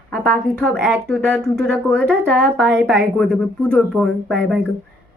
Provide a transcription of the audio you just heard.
আর বাকি সব 1 তোলা 2 তোলা করে দেয়, তারা বাইরে বাইরে করে দেবে, পুজোর পর বাইরে বাইরে করে।